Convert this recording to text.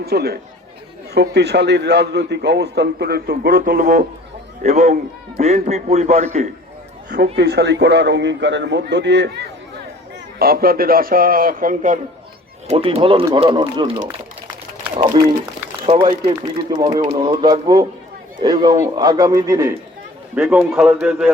অঞ্চলে শক্তিশালী রাজনৈতিক অবস্থান গড়ে তুলব এবং বিএনপি পরিবারকে শক্তিশালী করার অঙ্গীকারের মধ্য দিয়ে আপনাদের আশা আকাঙ্ক্ষার প্রতিফলন ঘটানোর জন্য আমি সবাইকে বিনীতভাবে অনুরোধ রাখব এবং আগামী দিনে বেগম খালেদা।